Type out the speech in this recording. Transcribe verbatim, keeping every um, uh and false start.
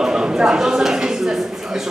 Da. Domnul Ghiță.